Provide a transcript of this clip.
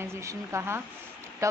कहा।